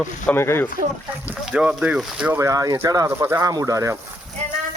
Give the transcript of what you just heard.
તમે કહ્યું, જવાબ દયું. જો ભાઈ, આ અહીંયા ચડા તો પછી આમ ઉડાડે આમ.